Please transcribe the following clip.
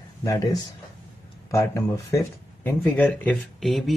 That is part number 5th. In figure, if AB